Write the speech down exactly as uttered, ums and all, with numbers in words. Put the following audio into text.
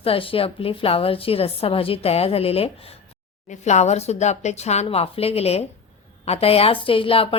अशी आपली फ्लावरची रस्सा भाजी तयार झालेली आहे आणि फ्लावरसुद्धा आपले छान वाफले गेले. आता या स्टेजला आपण.